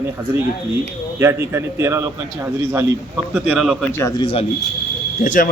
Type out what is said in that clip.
हजेरी घेतली. या ठिकाणी 13 लोकांची हजेरी झाली, फक्त 13 लोकांची हजेरी झाली. त्याच्यामध्ये.